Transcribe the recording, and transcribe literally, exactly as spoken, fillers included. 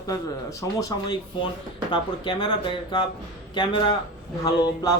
আপনার সমসাময়িক ফোন, তারপর camera backup, camera ভালো, প্লাস।